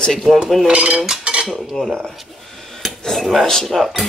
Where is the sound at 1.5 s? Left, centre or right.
Centre.